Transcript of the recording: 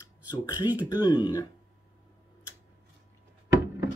So Kriegboon.